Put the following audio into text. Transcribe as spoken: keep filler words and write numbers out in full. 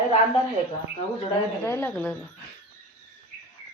अंधार आहे का का उजडायला? उजडायला लागलं ना.